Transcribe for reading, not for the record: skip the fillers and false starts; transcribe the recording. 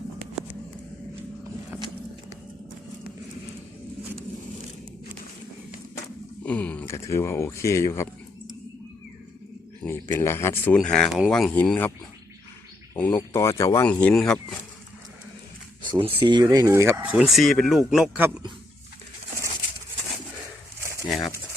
ก็ถือว่าโอเคอยู่ครับ นี่เป็นรหัส05ของวังหินครับ ของนกต่อจะว่างหินครับ04อยู่ได้นี่ครับ04เป็นลูกนกครับ เนี่ยครับ